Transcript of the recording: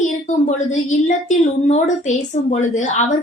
இருக்கும் பொழுது இல்லத்தில் உன்னோடு பேசும் பொழுது.